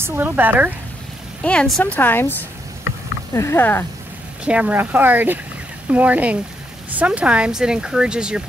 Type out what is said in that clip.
A little better. And sometimes, camera hard morning. Sometimes it encourages your